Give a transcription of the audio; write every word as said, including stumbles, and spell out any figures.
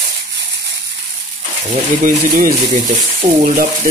And what we're going to do is we're going to fold up the